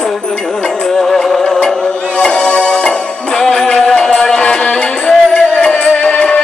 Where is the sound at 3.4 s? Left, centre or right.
Centre.